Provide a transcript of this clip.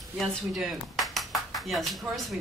Yes, we do. Yes, of course we